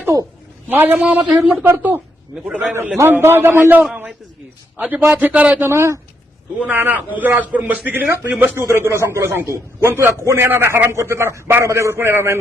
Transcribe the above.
तू माझ्या मामाचं हेल्मेट करतो. मी कुठं काय म्हणलं? मग जाऊ द्या म्हणल्यावर. माहितच की. अजिबात हे करायचं ना. तू ना ना, तू जर आज पण मस्ती केली ना, तुझी मस्ती उतरेल. तुला सांगतो. कोण तुला कोण येणार नाही, हराम करतो. बारामध्ये कोण येणार नाही.